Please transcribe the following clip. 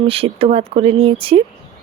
আমি সিদ্ধ ভাত করে নিয়েছি।